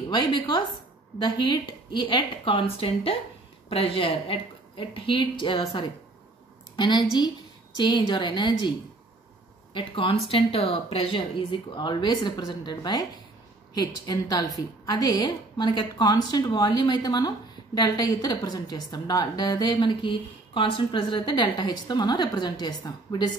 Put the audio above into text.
Why? Because the heat at constant pressure, at heat, sorry, energy change or energy at constant pressure is always represented by H, enthalpy. అదే మనకి at constant volume అయితే మనం delta ఈతో represent చేస్తాం. అదే మనకి constant pressure అయితే delta హెచ్తో మనం represent చేస్తాం. We.